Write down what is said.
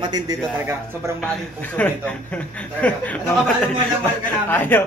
Matindi to talaga. Sobrang mahal yung puso nito. Talaga. Ano ka ba? Alam mo na mahal ka namin. Ayaw.